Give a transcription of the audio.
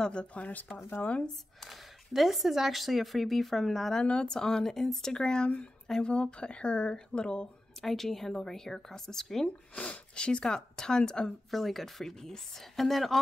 Love the PlannerSpot vellums. This is actually a freebie from Nada Notes on Instagram. I will put her little IG handle right here across the screen. She's got tons of really good freebies. And then